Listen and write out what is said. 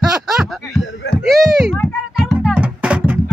Ih.